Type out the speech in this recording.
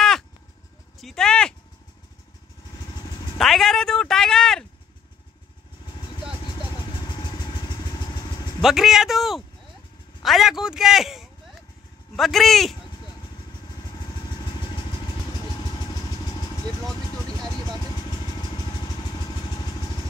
चीते, टाइगर है तू, टाइगर। बकरी है तू, आजा कूद के। बकरी। ये ब्लॉग में क्यों नहीं आ रही है बातें?